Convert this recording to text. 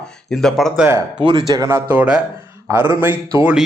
இந்த படத்தை பூரி ஜெகநாத்தோட அருமை தோழி.